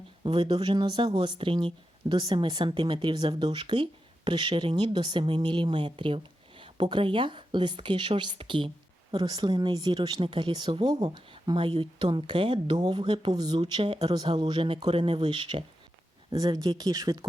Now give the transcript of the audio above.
Видовжено загострені до 7 см завдовжки при ширині до 7 мм. По краях листки шорсткі. Рослини зірочника лісового мають тонке, довге, повзуче, розгалужене кореневище. Завдяки швидкому